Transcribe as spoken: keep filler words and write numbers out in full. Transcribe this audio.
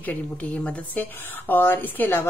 जड़ी बूटी की मदद से। और इसके अलावा।